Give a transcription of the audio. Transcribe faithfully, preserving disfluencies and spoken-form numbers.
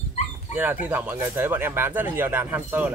Như là thi thoảng mọi người thấy bọn em bán rất là nhiều đàn Hunter.